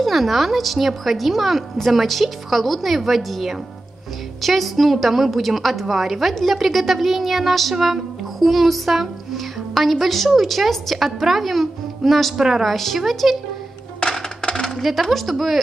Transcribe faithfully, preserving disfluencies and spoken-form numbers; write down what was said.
На ночь необходимо замочить в холодной воде. Часть нута мы будем отваривать для приготовления нашего хумуса, а небольшую часть отправим в наш проращиватель для того, чтобы